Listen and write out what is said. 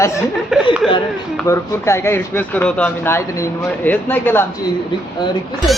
कारण भरपूर काय काय रिक्वेस्ट करत होतो आम्ही, नाही त्यांनी हेच नाही केलं आमची रिक्वेस्ट.